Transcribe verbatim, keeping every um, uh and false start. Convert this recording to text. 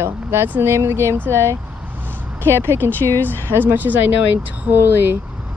That's the name of the game today. Can't pick and choose, as much as I know I totally